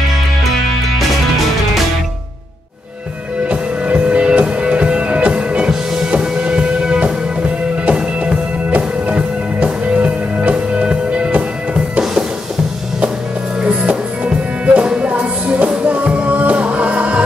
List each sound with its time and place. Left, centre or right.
3.4 s music: right
12.0 s music: centre
13.7 s music: right